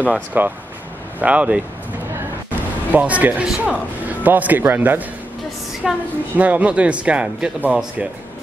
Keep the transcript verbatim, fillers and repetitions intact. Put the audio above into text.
A nice car. The Audi. Basket. Basket, Grandad. The scanners. No, I'm not doing scan. Get the basket.